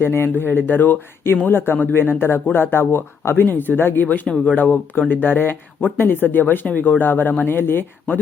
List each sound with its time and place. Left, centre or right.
0.0 s speech: left
4.0 s speech: left